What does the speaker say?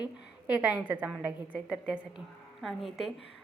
1 इंचाचा मुंडा घ्यायचा आहे तर त्यासाठी. आणि ते.